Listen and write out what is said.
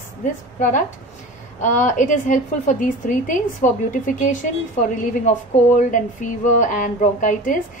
This product, it is helpful for these three things: for beautification, for relieving of cold and fever and bronchitis.